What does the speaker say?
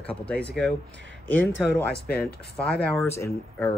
A couple days ago. In total, I spent 5 hours and or